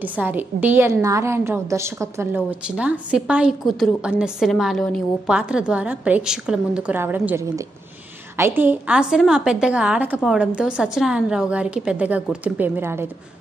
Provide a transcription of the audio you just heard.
సారి DL Narayana Rao దర్శకత్వంలో వచ్చిన సిపాయి కూతురు అన్న సినిమాలోని ఓ పాత్ర ద్వారా ప్రేక్షకుల ముందుకు రావడం జరిగింది. అయితే ఆ సినిమా పెద్దగా ఆడకపోవడంతో సత్యనారాయణరావు గారికి పెద్దగా గుర్తింపు ఏమీ రాలేదు.